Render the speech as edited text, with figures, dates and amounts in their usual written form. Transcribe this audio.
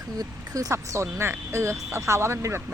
คือสับสนอะเออสภาวะมันเป็นแบบ